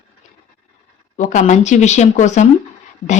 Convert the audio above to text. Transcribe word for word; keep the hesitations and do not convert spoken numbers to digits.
ఒక మంచి విషయం కోసం.